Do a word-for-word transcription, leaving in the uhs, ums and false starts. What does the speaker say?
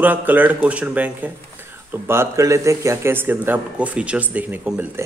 Coloured question bank है। तो बात कर लेते हैं क्या क्या इसके अंदर आपको फीचर्स देखने को मिलते हैं।